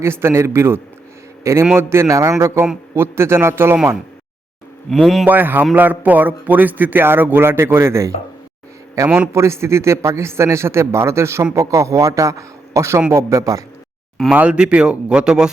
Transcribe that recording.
পাকিস্তানের বিরোধ। এরই মধ্যে নানান রকম উত্তেজনা চলমান। মুম্বাই হামলার পর পরিস্থিতি আরও ঘোলাটে করে দেয়। এমন পরিস্থিতিতে পাকিস্তানের সাথে ভারতের সম্পর্ক হওয়াটা অসম্ভব ব্যাপার। মালদ্বীপেও গত বছর।